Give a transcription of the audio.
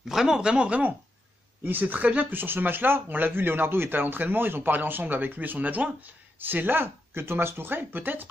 Vraiment, vraiment, vraiment. Et il sait très bien que sur ce match-là, on l'a vu, Leonardo était à l'entraînement, ils ont parlé ensemble avec lui et son adjoint. C'est là que Thomas Tuchel, peut-être,